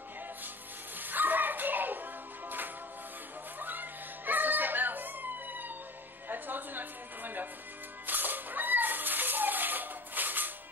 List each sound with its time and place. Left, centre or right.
0.9 s music: right
3.5 s a sound: right
6.2 s music: right
8.1 s cat: right